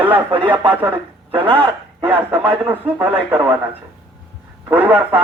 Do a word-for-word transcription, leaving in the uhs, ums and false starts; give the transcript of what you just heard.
સળિયા પાછળ જનાર એ આ સમાજનું શું ભલાઈ કરવાના છે? થોડી વાર.